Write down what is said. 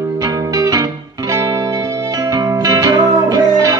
You know where.